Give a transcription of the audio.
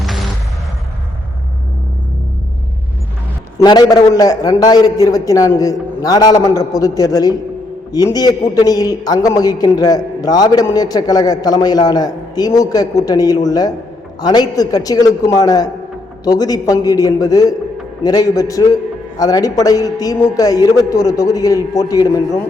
நடைபெறவுள்ள 2024 நாடாளுமன்ற பொதுத் தேர்தலில் இந்திய கூட்டணியில் அங்கம் வகிக்கின்ற திராவிட முன்னேற்றக் கழக தலைமையிலான திமுக கூட்டணியில் உள்ள அனைத்து கட்சிகளுக்குமான தொகுதி பங்கீடு என்பது நிறைவு பெற்று அதன் அடிப்படையில் திமுக 21 தொகுதிகளில் போட்டியிடும் என்றும்.